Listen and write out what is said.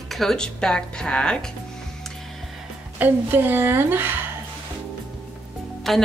Coach backpack. And then